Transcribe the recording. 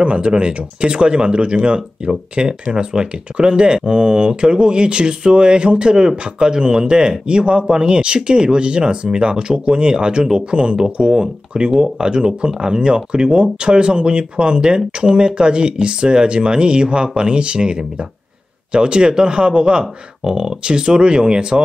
만들어내죠. 계수까지 만들어주면 이렇게 표현할 수가 있겠죠. 그런데 결국 이 질소의 형태를 바꿔주는 건데 이 화학 반응이 쉽게 이루어지진 않습니다. 조건이 아주 높은 온도, 고온, 그리고 아주 높은 압력, 그리고 철 성분이 포함된 촉매까지 있어야지만이 이 화학 반응이 진행이 됩니다. 자, 어찌됐든 하버가 질소를 이용해서